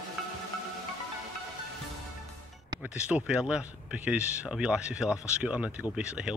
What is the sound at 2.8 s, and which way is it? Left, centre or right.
Speech, centre.